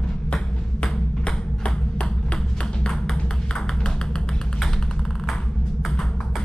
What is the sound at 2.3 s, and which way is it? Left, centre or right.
Music, centre.